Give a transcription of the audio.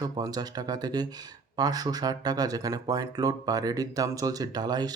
50 টাকা থেকে 560 টাকা, যেখানে পয়েন্ট লোড বা রেডির দাম চলছে ডালা।